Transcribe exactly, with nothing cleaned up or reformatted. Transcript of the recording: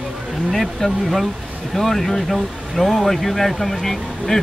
संदेप्तविषौ किशोरशिवशौ रवो वशिव्याष्टमति।